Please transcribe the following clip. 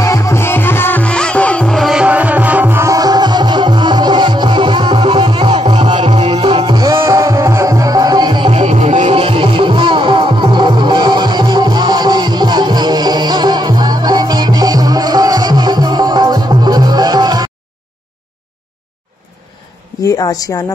ये आशियाना।